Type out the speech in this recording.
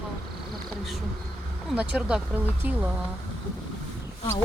На крышу. Ну, на чердак прилетіло, а.